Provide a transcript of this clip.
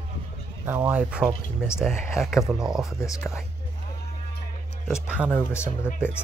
Now I probably missed a heck of a lot off of this guy. Just pan over some of the bits.